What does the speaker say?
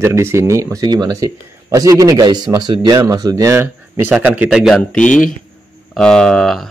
Di sini maksudnya gimana sih? Maksudnya gini guys, maksudnya misalkan kita ganti.